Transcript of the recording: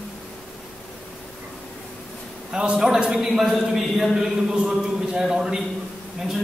I was not expecting myself to be here during the coursework too, which I had already mentioned.